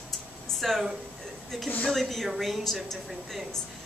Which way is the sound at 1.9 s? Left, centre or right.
Centre.